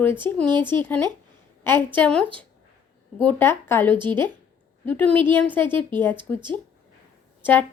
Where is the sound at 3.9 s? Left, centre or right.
Centre.